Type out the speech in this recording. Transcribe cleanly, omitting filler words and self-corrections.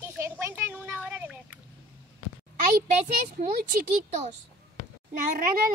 Y se encuentra en una hora de Veracruz. Hay peces muy chiquitos. La rana.